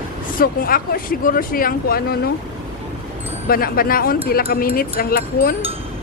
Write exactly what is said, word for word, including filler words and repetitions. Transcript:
So kung ako siguro siyang ko ano no, bana-banaon pila ka minutes ang lakon.